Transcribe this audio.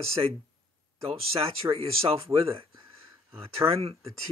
Say, don't saturate yourself with it. Turn the